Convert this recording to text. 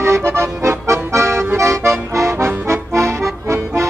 (no speech)